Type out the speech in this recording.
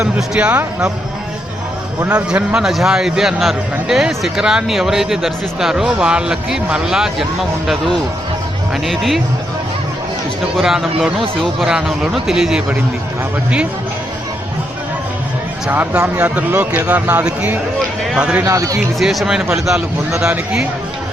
దృష్ట్యా పునర్జన్మ నజాయతే అన్నారు. అంటే శిఖరాన్ని ఎవరైతే దర్శిస్తారో వాళ్ళకి మరలా జన్మ ఉండదు అనేది విష్ణు పురాణంలోనూ శివపురాణంలోనూ తెలియజేయబడింది. కాబట్టి చార్ధామ్ యాత్రలో కేదార్నాథ్కి, బద్రీనాథ్కి విశేషమైన ఫలితాలు పొందడానికి.